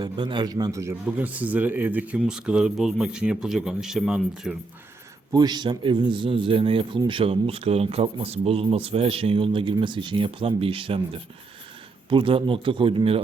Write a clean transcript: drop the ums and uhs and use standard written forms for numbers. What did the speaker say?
Ben Ercüment Hoca. Bugün sizlere evdeki muskaları bozmak için yapılacak olan işlemi anlatıyorum. Bu işlem evinizin üzerine yapılmış olan muskaların kalkması, bozulması ve her şeyin yoluna girmesi için yapılan bir işlemdir. Burada nokta koyduğum yere